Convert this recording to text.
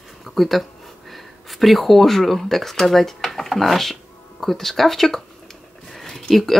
Какой-то в прихожую, так сказать, наш какой-то шкафчик. И